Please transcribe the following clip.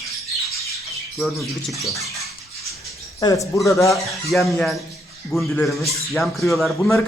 Gördüğünüz gibi çıktı. Evet, burada da yem yiyen gundilerimiz yem kırıyorlar. Bunları